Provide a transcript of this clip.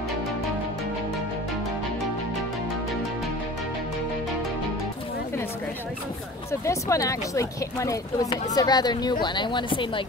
Goodness gracious. So this one actually came when it's a rather new one. I want to say like